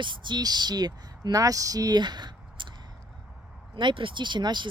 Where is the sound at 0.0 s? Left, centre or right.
Right.